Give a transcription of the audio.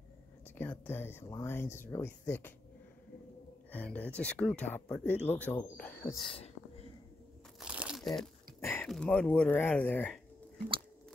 It's got lines, it's really thick. And it's a screw top, but it looks old. Let's get that mud water out of there.